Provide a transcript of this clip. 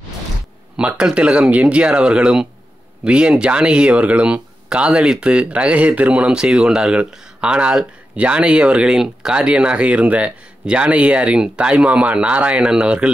மக்கள் திலகம் எம்ஜிஆர் அவர்களும் VN Janaki அவர்களும் காதலித்து ரகசிய திருமணம் செய்து கொண்டார்கள். ஆனால் ஜானகி அவர்களின் காரியனாக இருந்த ஜானகியாரின் தாய்மாமா நாராயணன் அவர்கள்.